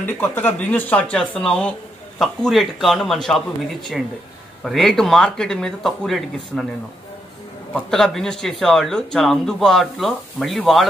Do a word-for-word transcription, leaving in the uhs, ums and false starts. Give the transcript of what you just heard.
కొత్తగా business start చేస్తున్నాము, తక్కువ రేటుకి కాను మన షాపు విజిట్ చేయండి. రేటు మార్కెట్ మీద తక్కువ రేటుకి ఇస్తున్నాను నేను. కొత్తగా బిజినెస్ చేసేవాళ్ళు చాలా అందుబాటులో, మళ్ళీ వాళ్ళ.